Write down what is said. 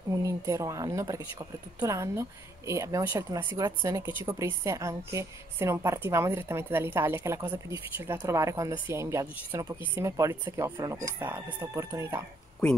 Un intero anno, perché ci copre tutto l'anno, e abbiamo scelto un'assicurazione che ci coprisse anche se non partivamo direttamente dall'Italia, che è la cosa più difficile da trovare quando si è in viaggio. Ci sono pochissime polizze che offrono questa opportunità. Quindi.